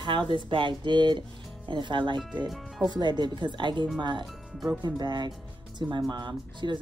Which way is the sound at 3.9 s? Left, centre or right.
Right.